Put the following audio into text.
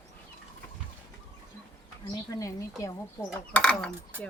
อันนี้แผนกนี้แจ่วหัวโปกออกไปก่อน แจ่